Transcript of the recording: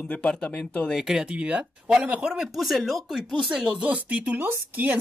Un departamento de creatividad. O a lo mejor me puse loco y puse los dos títulos, quién.